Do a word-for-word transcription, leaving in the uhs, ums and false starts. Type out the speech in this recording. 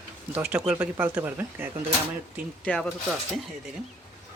দশটা কোয়েল পাখি পালতে পারবেন। এখন দেখেন আমার তিনটে আপাতত আছে, এই দেখেন।